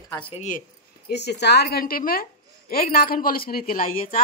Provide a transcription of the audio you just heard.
खासकर ये इससे 4 घंटे में एक नाखून पॉलिश खरीद के लाई है।